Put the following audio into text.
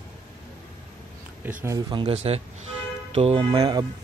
इसमें भी फंगस है। तो मैं अब